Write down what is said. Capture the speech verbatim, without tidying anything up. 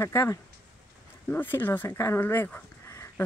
Sacaban. No, sí lo sacaron luego. Lo